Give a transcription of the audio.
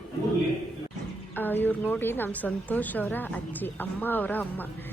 ಇವ್ರು ನೋಡಿ, ನಮ್ಮ ಸಂತೋಷ್ ಅವರ ಅಜ್ಜಿ, ಅಮ್ಮ ಅವರ ಅಮ್ಮ.